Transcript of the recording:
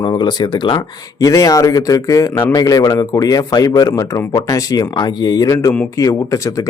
உணவுகளை சேர்த்துக்கலாம். இதய ஆரோக்கியத்திற்கு நன்மைகளை வழங்கக்கூடிய ஃபைபர் மற்றும் பொட்டாசியம் ஆகிய இரண்டு முக்கிய ஊட்டச்சத்துக்கள்.